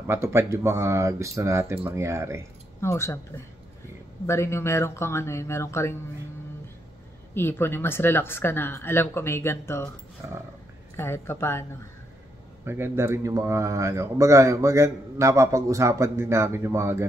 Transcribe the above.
Matupad yung mga gusto natin mangyari. Oo, syempre. Iba rin yung meron kang ano yun, meron ka ring ipon, yung mas relax ka na. Alam ko may ganito. Kahit papaano. Maganda rin yung mga ano, kumbaga napapag-usapan din namin yung mga